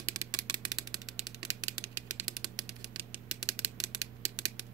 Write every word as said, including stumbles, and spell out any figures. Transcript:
(no speech)